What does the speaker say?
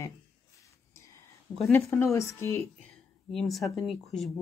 گۄڈٕنٮ۪تھ وَنو أسۍ کہِ ییٚمہِ ساتہٕ یہِ خوشبوٗ۔